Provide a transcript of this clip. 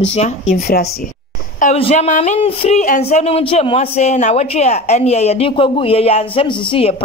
Abusua, yɛmfiri aseɛ. Abusua, maame mfiri nsɛm no mu nkyerɛ mu ase na wɔtwe a ɛneɛ yɛde kɔgu yɛyɛ nsɛm sisi yɛ.